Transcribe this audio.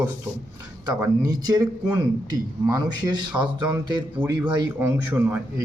তারপর নিচের কোনটি মানুষের শ্বাসযন্ত্রের পরিবাহী অংশ নয়?